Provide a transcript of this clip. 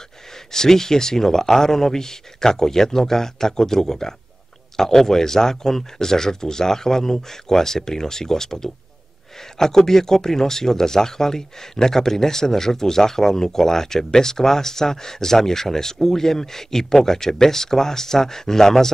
Svih je sinova Aronovih, kako jednoga, tako drugoga. A ovo je zakon za žrtvu zahvalnu koja se prinosi Gospodu. Ako bi je ko prinosio da zahvali, neka prinese na žrtvu zahvalnu kolače bez kvasca, zamiješane s uljem, i pogače bez kvasca, namazane.